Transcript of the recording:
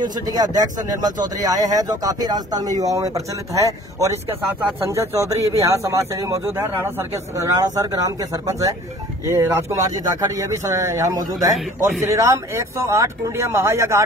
University के अध्यक्ष निर्मल चौधरी आए हैं, जो काफी राजस्थान में युवाओं में प्रचलित है। और इसके साथ साथ संजय चौधरी ये भी यहाँ समाज सेवी मौजूद है। राणासर ग्राम के सरपंच है ये राजकुमार जी जाखड़, ये भी यहाँ मौजूद है। और श्री राम 108 कुंडिया महायज्ञ।